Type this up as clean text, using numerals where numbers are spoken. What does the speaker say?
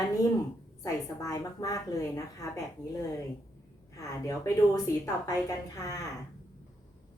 นิ่มใส่สบายมากๆเลยนะคะ แบบนี้เลย ค่ะ เดี๋ยวไปดูสีต่อไปกันค่ะ